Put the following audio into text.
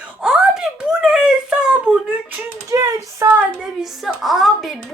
Abi bu ne hesabın üçüncü efsanevisi abi.